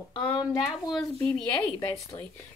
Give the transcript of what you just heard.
That was BB-8, basically.